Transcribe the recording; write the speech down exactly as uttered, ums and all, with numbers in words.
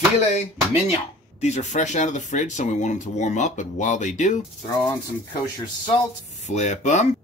Filet mignon. These are fresh out of the fridge, so we want them to warm up, but while they do, throw on some kosher salt, flip them.